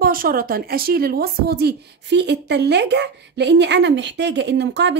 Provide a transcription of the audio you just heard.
مباشرة اشيل الوصفة دي في التلاجة، لاني أنا محتاجة ان مكعب.